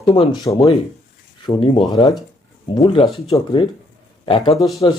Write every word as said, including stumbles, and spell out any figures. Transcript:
বর্তমান সময়ে শনি মহারাজ মূল রাশিচক্রের একাদশ রাশি।